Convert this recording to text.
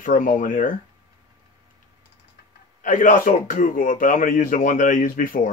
For a moment here. I could also Google it, but I'm going to use the one that I used before.